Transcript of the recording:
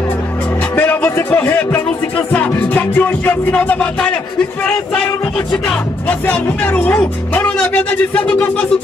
Melhor você correr pra não se cansar, já que hoje é o final da batalha, esperança eu não vou te dar. Você é o número 1, mano, na verdade certo que eu faço.